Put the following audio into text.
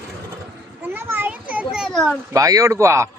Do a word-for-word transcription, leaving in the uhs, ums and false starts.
Bag കൊടുക്കുവാ.